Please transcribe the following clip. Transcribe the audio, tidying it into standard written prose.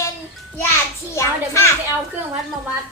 อย่าเถียง เอาเดี๋ยวแม่ไปเอาเครื่องวัดมาวัด